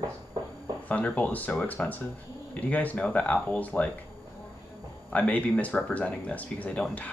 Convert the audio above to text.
Thunderbolt is so expensive. Did you guys know that Apple's like, I may be misrepresenting this because I don't